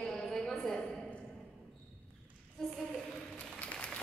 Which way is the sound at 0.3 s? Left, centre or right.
Centre.